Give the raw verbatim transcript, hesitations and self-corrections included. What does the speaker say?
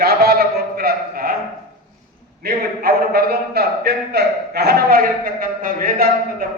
ಜಾಬಾಲ ಗೋತ್ರ ಅಂತ. ನೀವು ಅವರು ಬರೆದಂತ ಅತ್ಯಂತ ಗಹನವಾಗಿರ್ತಕ್ಕಂಥ ವೇದಾಂತದ.